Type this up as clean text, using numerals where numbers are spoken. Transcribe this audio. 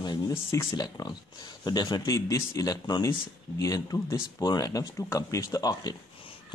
Having the 6 electrons. So definitely this electron is given to this boron atoms to complete the octet.